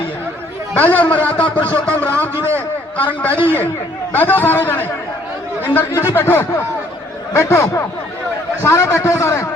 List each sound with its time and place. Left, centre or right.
0.8 s a man's voice: left
7.3 s a man's voice: left